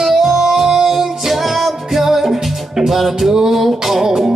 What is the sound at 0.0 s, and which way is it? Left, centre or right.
Music, centre.